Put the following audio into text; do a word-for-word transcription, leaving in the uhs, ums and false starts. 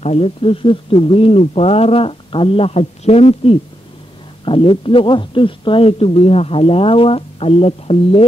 قالت له شفت بينه بارة؟ قال لها حتشمتي. قالت له رحت اشتريت بيها حلاوة؟ قال لها.